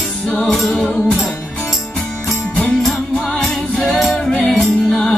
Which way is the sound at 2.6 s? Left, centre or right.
Centre.